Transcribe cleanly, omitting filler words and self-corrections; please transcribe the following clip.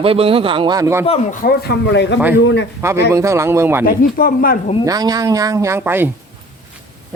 ไปเบิ่งข้างหลังบ้านก่อน ป้อมเขาทำอะไรก็ไม่รู้นะ พาไปเบิ่งข้างหลังเมืองบ้าน แต่พี่ป้อมบ้านผม ย่างย่างย่างย่างไป